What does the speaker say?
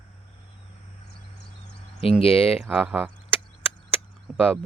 ಹಿಂಗೆ ಆಹಾ.